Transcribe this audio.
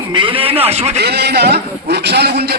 మేలైన అశ్వ ఏదైనా వృక్షాల గురించి.